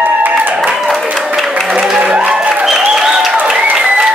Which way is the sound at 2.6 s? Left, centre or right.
Centre.